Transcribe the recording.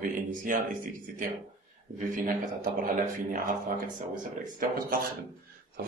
V initiale et cetera. V finale كتعتبرها l'infini، عارفها كتساوي صفر et cetera، وكتبقى تخدم. صافي.